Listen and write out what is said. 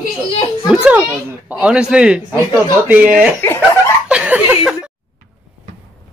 बुझ्छ? अनेस्टली। हम तो धोती है।